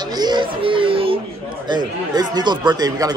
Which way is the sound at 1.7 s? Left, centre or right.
Centre.